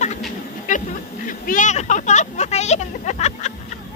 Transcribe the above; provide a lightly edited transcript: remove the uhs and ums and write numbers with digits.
Biya ka main.